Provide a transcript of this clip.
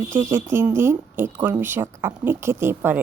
2 থেকে 3 দিন এই কলমি শাক আপনি খেতেই পারেন।